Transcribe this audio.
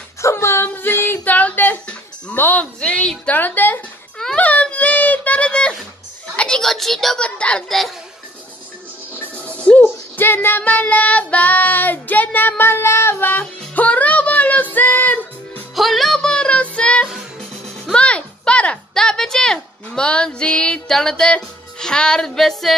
Momsy Talde, Momsy Talde, Momsy Talde, Ajigo Chido Talde. Jenna Malava, Jenna Malava, Horobolosen, Holoborosen, Mai para Taveche, Momsy Talde, Harvese.